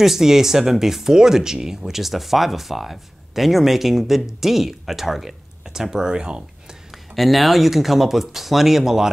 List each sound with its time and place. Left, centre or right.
0.0 s speech: centre
7.2 s speech: centre